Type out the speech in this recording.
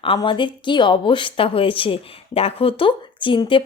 আমাদের কি অবস্থা হয়েছে দেখো তো, চিনতে।